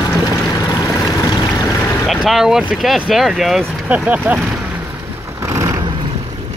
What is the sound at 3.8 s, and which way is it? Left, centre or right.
Speech, centre.